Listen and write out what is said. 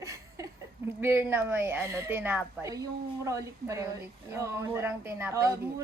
Beer na may ano, tinapay. Yung Rolik ba yun? Rolik. Yung Oo, murang tinapay Oo, dito.